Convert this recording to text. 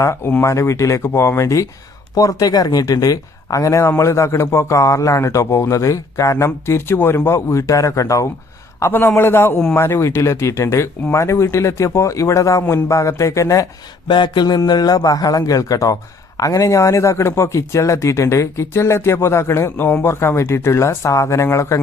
ഉമ്മാന്റെ വീട്ടിലേക്ക് പോകാൻ വേണ്ടി പുറത്തേക്ക് ഇറങ്ങിയിട്ടുണ്ട്. അങ്ങനെ നമ്മൾ ഇതാക്കണ ഇപ്പോൾ കാറിലാണ് കേട്ടോ പോകുന്നത്. കാരണം തിരിച്ചു പോരുമ്പോൾ വീട്ടുകാരൊക്കെ ഉണ്ടാവും. അപ്പൊ നമ്മളിതാ ഉമ്മാന്റെ വീട്ടിലെത്തിയിട്ടുണ്ട്. ഉമ്മാന്റെ വീട്ടിലെത്തിയപ്പോൾ ഇവിടെ ദാ മുൻഭാഗത്തേക്ക് തന്നെ ബാക്കിൽ നിന്നുള്ള ബഹളം കേൾക്കട്ടോ. അങ്ങനെ ഞാനിതാക്കണിപ്പോൾ കിച്ചണിലെത്തിയിട്ടുണ്ട്. കിച്ചണിലെത്തിയപ്പോൾ ഇതാക്കണ് നോമ്പുറക്കാൻ വേണ്ടിയിട്ടുള്ള സാധനങ്ങളൊക്കെ.